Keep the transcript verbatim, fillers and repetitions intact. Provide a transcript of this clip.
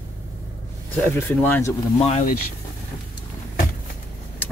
So everything lines up with the mileage.